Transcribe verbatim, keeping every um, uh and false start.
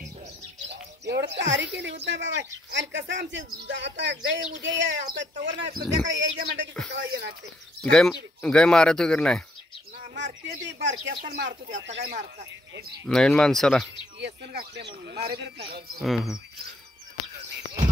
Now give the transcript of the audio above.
एवढं तारी केली होत नाही बाबा. आणि कसं आमचे आता गय उद्या या, आता तवर नाही, संध्याकाळी यायच्या म्हणलं की सकाळी येणार ते. गाय गाय मारत वगैरे नाही? ना- मारते ते, बारकी असताना मारतो ते, आता काय मारता. नवीन माणसाला. येसन घातले म्हणून मारे फिरत नाही. हम्म, हम्म.